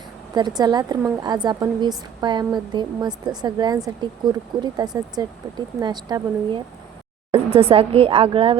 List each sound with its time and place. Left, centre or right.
0.3 s a woman's voice: centre